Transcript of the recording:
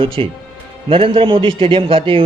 છે. નરેન્દ્ર મોદી સ્ટેડિયમ ખાતે.